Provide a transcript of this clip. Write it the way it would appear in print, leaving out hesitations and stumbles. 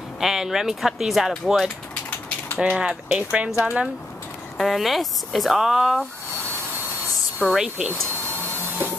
And Remy cut these out of wood. They're gonna have A-frames on them. And then this is all spray paint.